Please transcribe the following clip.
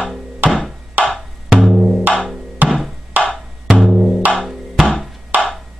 (no speech)